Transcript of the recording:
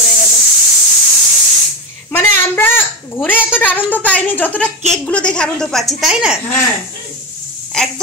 মানে আমরা ঘুরে এতটা আনন্দ পাইনি যতটা কেকগুলো দেখে আনন্দ পাচ্ছি, তাই না? হ্যাঁ। একদম।